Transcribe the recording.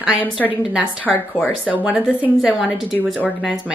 I am starting to nest hardcore, so one of the things I wanted to do was organize my